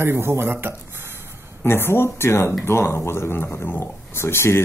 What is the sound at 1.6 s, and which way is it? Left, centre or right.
Speech, left.